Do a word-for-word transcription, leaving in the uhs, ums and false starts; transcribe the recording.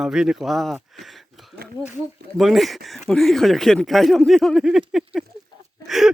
พี่ดีกว่า เบิ่งนี่เบิ่งนี่เขาอยากเขียนไกลทำเดียวนี่.